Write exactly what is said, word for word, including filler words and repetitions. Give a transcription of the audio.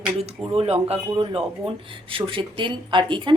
হলুদ গুঁড়ো, লঙ্কা গুঁড়ো, লবণ, সর্ষের তেল। আর এখানে।